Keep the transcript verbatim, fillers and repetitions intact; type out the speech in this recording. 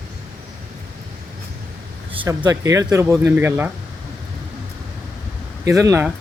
ಶಬ್ದ ಕೇಳ್ತಿರ್ಬೋದು ನಿಮಗೆಲ್ಲ. ಇದನ್ನು.